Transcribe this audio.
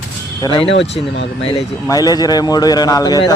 పైన వచ్చింది మాకు మైలేజ్. మైలేజ్ 23, 24 అయితే.